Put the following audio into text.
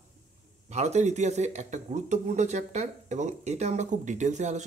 ভারতের ইতিহাসে একটা গুরুত্বপূর্ণ চ্যাপ্টার এবং এটা আমরা খুব ডিটেলসে আলোচনা।